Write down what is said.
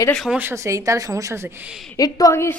এটা সমস্যা আছে, এই তার সমস্যা আছে। একটু আগে।